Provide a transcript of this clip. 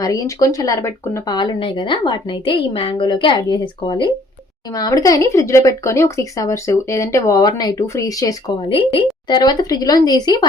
మరిగించుకొని చల్లారబెట్టుకున్న పాలు ఉన్నాయి కదా, వాటిని అయితే ఈ మ్యాంగోలోకి యాడ్ చేసేసుకోవాలి. ఈ మామిడికాయని ఫ్రిడ్జ్ లో పెట్టుకొని ఒక 6 అవర్స్ లేదంటే over night freeze చేసుకోవాలి. తర్వాత ఫ్రిడ్జ్ లో తీసి